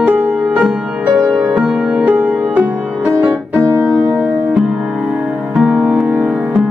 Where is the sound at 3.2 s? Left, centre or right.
Right.